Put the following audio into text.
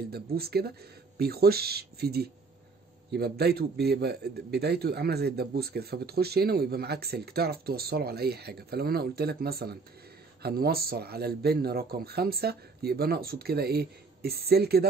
الدبوس كده بيخش في دي، يبقى بدايته عامله زي الدبوس كده، فبتخش هنا ويبقى معاك سلك تعرف توصله على اي حاجة. فلو أنا قلت لك مثلا هنوصل على ال pin رقم 5، يبقى أنا أقصد كده إيه؟ السلك ده.